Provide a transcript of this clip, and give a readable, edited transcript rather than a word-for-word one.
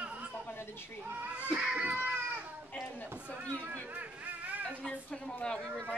And stuff under the tree. And so we as we were putting them all out, we were